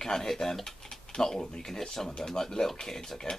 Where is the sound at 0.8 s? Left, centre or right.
Centre.